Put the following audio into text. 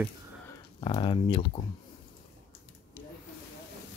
Мілку.